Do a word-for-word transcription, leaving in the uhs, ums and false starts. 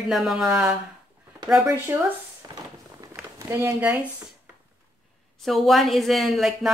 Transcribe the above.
Na mga rubber shoes. Ganyan, guys. So, one is in like